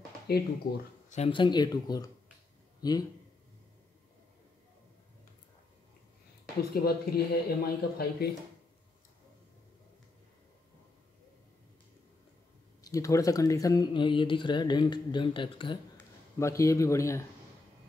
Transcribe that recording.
A2 core, Samsung A2 core ये। उसके बाद फिर ये है MI का 5A। ये थोड़ा सा कंडीशन ये दिख रहा है, डेंट टाइप का है, बाकी ये भी बढ़िया है।